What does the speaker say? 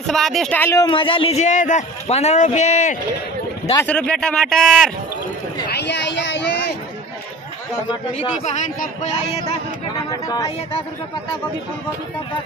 स्वादिष्ट आलू मजा लीजिए। 15 रुपये, 10 रुपये टमाटर। आइए आइए आइए दीदी बहन सबको आइए। 10 रुपये टमाटर खाइए, 10 रुपये पत्ता गोभी, फूल गोभी सब।